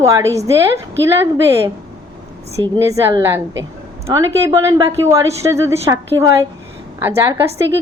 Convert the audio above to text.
ওয়ারিশদের কি লাগবে? সিগনেচার লাগবে। অনেকেই বলেন বাকি ওয়ারিশরা যদি সাক্ষী হয়, আর যার কাছ থেকে